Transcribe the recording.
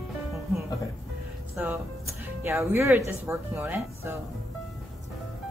Okay. So yeah, we were just working on it. So.